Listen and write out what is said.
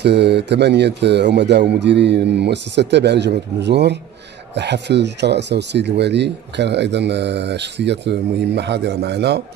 8 عمداء ومديري المؤسسات التابعة لجامعة ابن زهر، حفل ترأسه السيد الوالي، وكان أيضا شخصيات مهمة حاضرة معنا.